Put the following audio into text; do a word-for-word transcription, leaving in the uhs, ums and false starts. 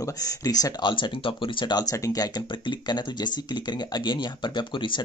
होगा reset all setting. तो आपको reset all setting के आइकन पर क्लिक करना है। तो जैसे ही क्लिक करेंगे अगेन यहाँ पर भी आपको रीसेट।